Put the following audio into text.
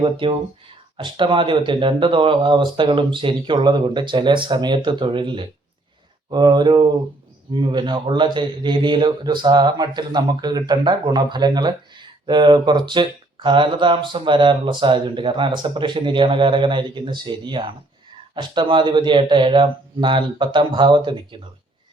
ആധിപത്യവും അഷ്ടമാധിപത്യവും രണ്ട് അവസ്ഥകളും ശരിക്കുള്ളത് കൊണ്ട് ചില സമയത്ത് തൊഴിലിൽ ഒരു പിന്നെ ഉള്ള രീതിയിൽ ഒരു സാമട്ടിൽ നമുക്ക് കിട്ടേണ്ട ഗുണഫലങ്ങൾ കുറച്ച് കാലതാമസം വരാനുള്ള സാധ്യതയുണ്ട്. കാരണം അലസപരീക്ഷ നിര്യാണകാരകനായിരിക്കുന്ന ശനിയാണ് അഷ്ടമാധിപതിയായിട്ട് 7-ാം 4 10-ാം ഭാവത്തിൽ നിൽക്കുന്നത്.